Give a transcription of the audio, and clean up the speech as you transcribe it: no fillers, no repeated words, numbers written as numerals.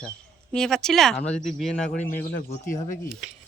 মেয়ে পাচ্ছিলা? আমরা যদি বিয়ে না করি মেয়েগুলোর গতি হবে কি?